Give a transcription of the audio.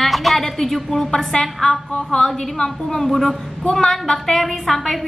Nah, ini ada 70% alkohol, jadi mampu membunuh kuman, bakteri, sampai